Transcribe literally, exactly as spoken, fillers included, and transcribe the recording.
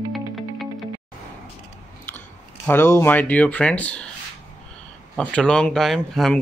Hello my dear friends, after a long time I'm